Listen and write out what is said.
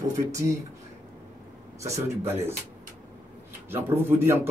Prophétique, ça serait du balèze. J'en profite pour dire encore.